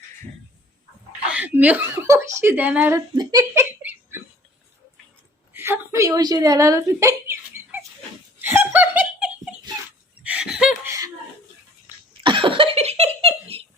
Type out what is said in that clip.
मी उशी देणारच नाही. मी उशी देणारच नाही.